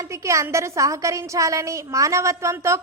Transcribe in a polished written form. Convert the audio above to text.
అందరూ సహకరించాలని, మానవత్వంతో.